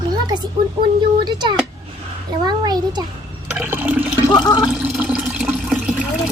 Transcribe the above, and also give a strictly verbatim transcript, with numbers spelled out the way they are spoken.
เนื้อก็สิอุ่นๆอยู่ด้วยจ้ะ ระวังไว้ด้วยจ้ะ โอ้โอ้โอ้